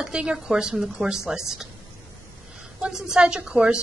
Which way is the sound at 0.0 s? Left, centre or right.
Centre.